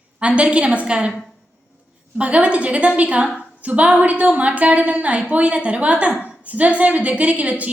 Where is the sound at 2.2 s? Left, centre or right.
Right.